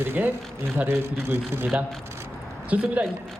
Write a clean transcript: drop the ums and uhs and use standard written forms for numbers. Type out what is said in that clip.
에게 인사를 드리고 있습니다. 좋습니다.